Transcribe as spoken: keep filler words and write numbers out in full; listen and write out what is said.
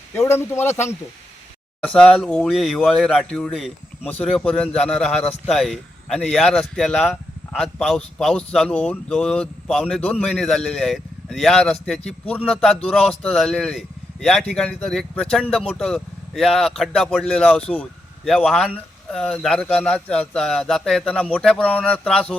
एवढं मी तुम्हाला सांगतो. असाल ओवळे, हिवाळे, राठिवडे, मसुरेपर्यंत जाणारा हा रस्ता आहे आणि या रस्त्याला आज पाऊस पाऊस चालू होऊन जवळजवळ पावणे दोन महिने झालेले आहेत आणि या रस्त्याची पूर्णतः दुरावस्था झालेली आहे. या ठिकाणी तर एक प्रचंड मोठं या खड्डा पडलेला असून या वाहन अ, धारकांना चा- चा- जाता येताना मोठ्या प्रमाणात त्रास होत.